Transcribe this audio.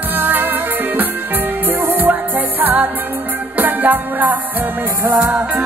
ที่หัวใจฉัน นั้นยังรักเธอไม่คลาย